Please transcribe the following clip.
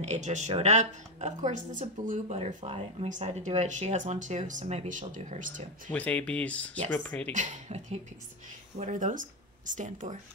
It just showed up. Of course, it's a blue butterfly. I'm excited to do it. She has one too, so maybe she'll do hers too. With ABs. It's real pretty. With ABs. What are those stand for?